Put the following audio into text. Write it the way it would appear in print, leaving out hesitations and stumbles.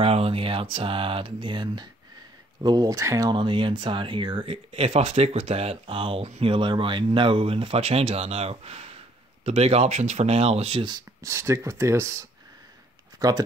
Out on the outside, and then the little town on the inside here. If I stick with that, I'll, let everybody know, and if I change it, I know. The big options for now is just stick with this. I've got the